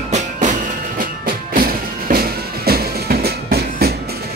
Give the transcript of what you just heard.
(no speech)